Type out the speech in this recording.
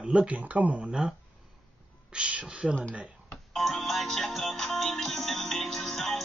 Looking, come on now. Psh, I'm feeling that. Run my check up and keep them bitches on.